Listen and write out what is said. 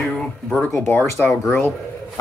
New vertical bar style grill.